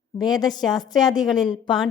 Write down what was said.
വേദശാസ്ത്രാദികളിൽ.